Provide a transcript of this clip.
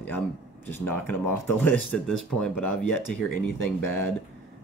I'm just knocking them off the list at this point, but I've yet to hear anything bad.